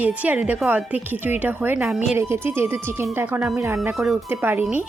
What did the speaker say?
দিয়েছি। আর দেখো অর্ধেক খিচুড়িটা হয়ে নামিয়ে রেখেছি, যেহেতু চিকেনটা এখন আমি রান্না করে উঠতে পারিনি।